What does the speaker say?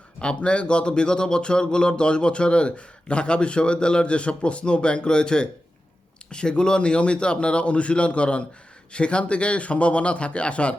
আপনি বিগত বছরগুলোর 10 বছরের ঢাকা বিশ্ববিদ্যালয়ের যেসব প্রশ্ন ব্যাংক রয়েছে সেগুলো নিয়মিত আপনারা অনুশীলন করেন, সেখান থেকে সম্ভাবনা থাকে আসার।